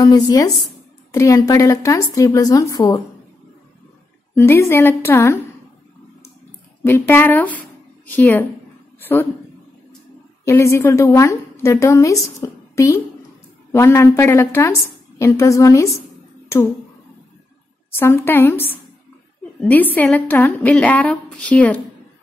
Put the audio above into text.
Term is S, 3 unpaired electrons, 3 plus 1, 4. This electron will pair off here. So L is equal to 1, the term is P, 1 unpaired electrons, n plus 1 is 2. Sometimes this electron will add up here.